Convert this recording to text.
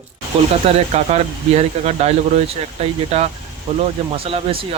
কলকাতার এক কাকার, বিহারি কাকার ডায়লগ রয়েছে একটাই, যেটা হলো যে মশলা বেশি।